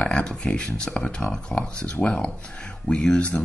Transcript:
Applications of atomic clocks as well. We use them.